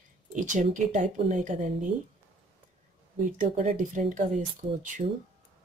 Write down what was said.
ఈ చెమ్కీ టైప్ ఉన్నాయి కదండి, వీటితో కూడా డిఫరెంట్గా వేసుకోవచ్చు.